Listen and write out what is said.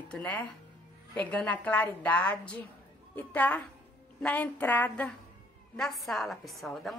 Né? Pegando a claridade e tá na entrada da sala, pessoal. Dá uma